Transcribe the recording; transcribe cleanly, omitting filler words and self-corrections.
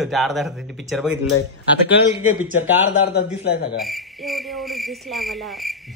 होते, अर्धा अर्धा त्यांनी पिक्चर बघितलेला आहे. आता कळेल की काय पिक्चर का अर्धा अर्धा दिसलाय सगळा? एवढं एवढं दिसला मला.